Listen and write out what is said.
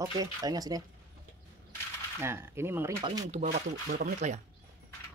Oke, kayaknya sini. Nah, ini mengering paling butuh waktu beberapa menit lah ya.